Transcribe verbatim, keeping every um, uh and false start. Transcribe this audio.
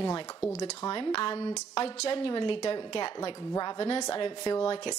Like all the time, and I genuinely don't get like ravenous. I don't feel like it's